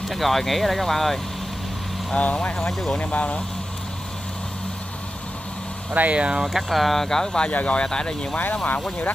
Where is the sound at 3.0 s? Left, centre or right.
Left.